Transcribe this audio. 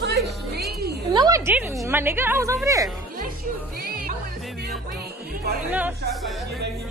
Push me. No, I didn't, my nigga. I was over there. Yes, you did. I would have still went. No.